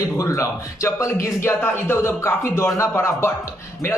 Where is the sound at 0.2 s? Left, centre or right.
Left.